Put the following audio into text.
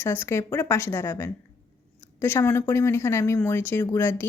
Subscribe করে পাশে দাঁড়াবেন। তো সামান্য পরিমাণ এখানে আমি মরিচের গুঁড়া দিয়ে।